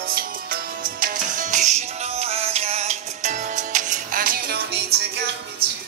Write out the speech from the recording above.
You should know I got it, and you don't need to guide me to.